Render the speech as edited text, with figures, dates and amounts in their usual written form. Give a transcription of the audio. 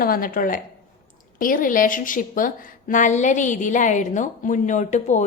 വന്നിട്ടുള്ളത്. ഈ റിലേഷൻഷിപ്പ് നല്ല രീതിയിലായിരുന്നു മുന്നോട്ട്.